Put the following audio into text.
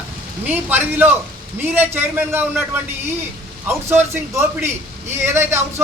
మీ పరిధిలో మీరే చైర్మన్గా ఉన్నటువంటి ఈ అవుట్సోర్సింగ్ దోపిడీ, ఈ ఏదైతే.